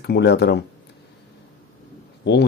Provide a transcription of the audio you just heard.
Аккумулятором.